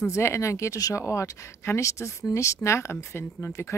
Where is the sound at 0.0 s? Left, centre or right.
Left.